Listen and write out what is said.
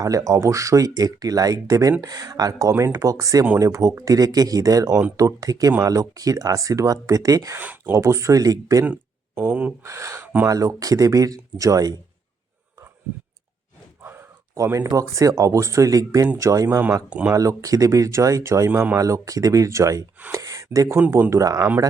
তাহলে অবশ্যই একটি লাইক দেবেন আর কমেন্ট বক্সে মনে ভক্তি রেখে হৃদয়ের অন্তর থেকে মা লক্ষ্মীর আশীর্বাদ পেতে অবশ্যই লিখবেন ওং মা লক্ষ্মী দেবীর জয়। কমেন্ট বক্সে অবশ্যই লিখবেন জয় মা মা লক্ষ্মী দেবীর জয়, জয় মা মা লক্ষ্মী দেবীর জয়। দেখুন বন্ধুরা, আমরা